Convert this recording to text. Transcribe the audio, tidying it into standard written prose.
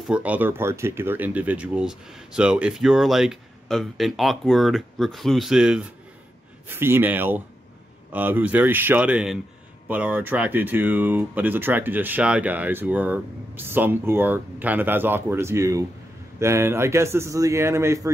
For other particular individuals. So if you're like an awkward, reclusive female who's very shut in, but is attracted to shy guys who are kind of as awkward as you, then I guess this is the anime for